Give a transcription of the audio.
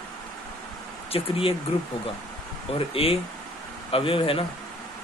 चक्रीय ग्रुप होगा और ए अवयव है ना।